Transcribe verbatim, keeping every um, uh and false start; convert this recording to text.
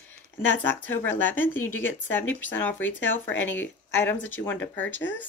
And that's October eleventh, and you do get seventy percent off retail for any items that you wanted to purchase.